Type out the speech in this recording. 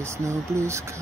There's no blue sky.